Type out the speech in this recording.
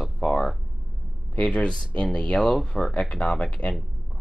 So far. Pagers in the yellow for economic and.